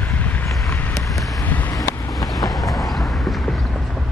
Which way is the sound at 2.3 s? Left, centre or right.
Centre.